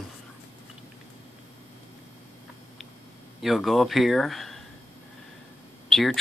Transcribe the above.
You'll go up here to your